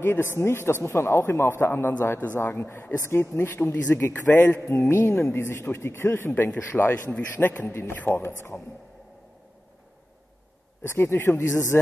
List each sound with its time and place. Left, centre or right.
0.0 s a man's voice: left
10.8 s a man's voice: left